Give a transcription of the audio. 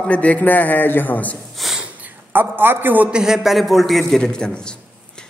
आपने देखना है यहाँ से। अब आपके होते हैं पहले voltage gated channels.